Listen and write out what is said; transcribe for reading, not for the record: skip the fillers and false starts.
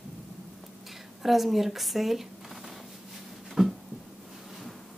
Размер XL.